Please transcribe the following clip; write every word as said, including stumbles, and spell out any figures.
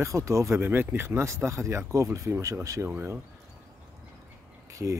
אותו ובאמת נכנס תחת יעקב לפי מה שרש"י אומר, כי